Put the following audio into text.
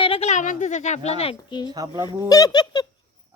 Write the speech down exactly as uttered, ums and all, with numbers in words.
এরকম আমাকে দিছে শাপলা শাক কি? শাপলা ফুল।